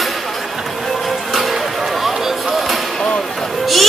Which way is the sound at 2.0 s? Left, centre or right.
Centre.